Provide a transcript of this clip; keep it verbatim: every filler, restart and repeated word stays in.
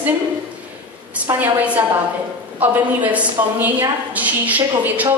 Wspaniałej zabawy. Oby miłe wspomnienia dzisiejszego wieczoru.